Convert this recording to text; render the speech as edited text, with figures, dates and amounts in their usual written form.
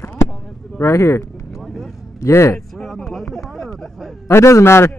Right here. Yeah. It doesn't matter.